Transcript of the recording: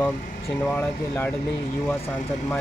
छिंदवाड़ा के लाडले युवा सांसद।